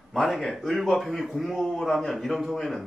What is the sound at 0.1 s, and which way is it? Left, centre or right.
A man's voice, centre.